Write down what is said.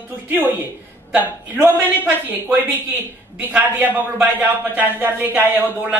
संतुष्टि होइए, तब लोभ में नहीं फंसिए। कोई भी की दिखा दिया बबलू भाई जाओ 50,000 लेके आए हो, 2 लाख।